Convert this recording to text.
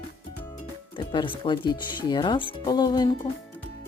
Тепер складіть ще раз половинку.